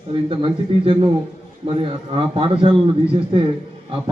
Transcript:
మరి ఇంత మంచి టీచర్ను మరి ఆ పాఠశాలలో తీసేస్తే ఆ.